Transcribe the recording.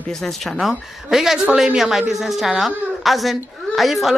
Business channel. Are you guys following me on my business channel? As in, are you following?